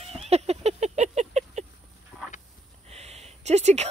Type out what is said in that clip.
Just to